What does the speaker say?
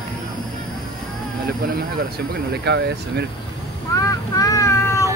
No le ponen más decoración porque no le cabe eso, miren.